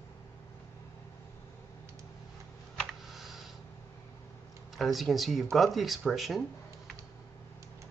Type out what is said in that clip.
And as you can see, you've got the expression.